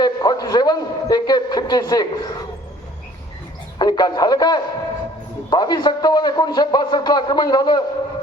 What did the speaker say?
47, AK-56. आणि का झालं काय? 22 ऑक्टोबर 1962ला आक्रमण झालं.